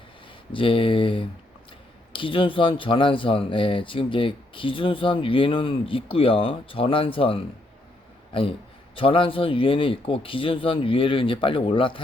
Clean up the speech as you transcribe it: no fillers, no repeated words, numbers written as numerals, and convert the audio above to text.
이제 기준선, 전환선, 예, 지금 이제 기준선 위에는 있고요. 전환선, 아니, 전환선 위에는 있고 기준선 위에를 이제 빨리 올라타.